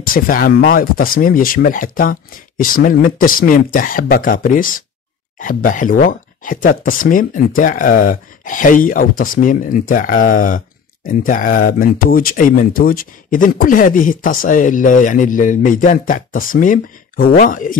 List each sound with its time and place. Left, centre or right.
0.0 s speech: left